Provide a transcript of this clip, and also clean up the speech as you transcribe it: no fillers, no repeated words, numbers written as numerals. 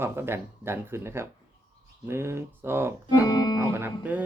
ร้อมกับดันขึ้นนะครับ หนึ่ง สอง สาม เอากันนับ หนึ